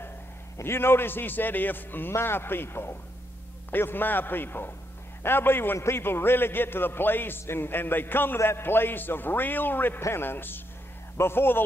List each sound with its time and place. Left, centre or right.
0.6 s a man's voice: left